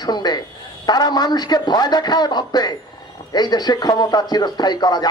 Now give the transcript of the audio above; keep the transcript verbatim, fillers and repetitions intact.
শুনবে, তারা মানুষকে ভয় দেখায় ভাববে এই দেশে ক্ষমতা চিরস্থায়ী করা যায়।